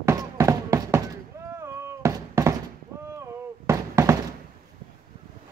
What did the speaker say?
Whoa! Whoa!